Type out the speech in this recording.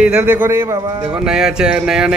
इधर देखो रे बाबा, देखो नया नया।